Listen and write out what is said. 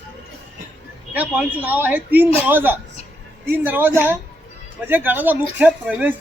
त्या पॉईंटचं नाव आहे तीन दरवाजा. तीन दरवाजा म्हणजे गडाचा मुख्य प्रवेश.